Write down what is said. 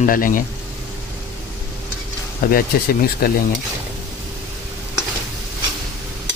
डालेंगे। अभी अच्छे से मिक्स कर लेंगे।